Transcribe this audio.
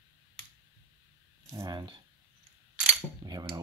And we have an